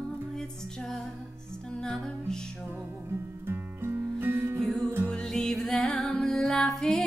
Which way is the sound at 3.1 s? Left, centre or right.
Right.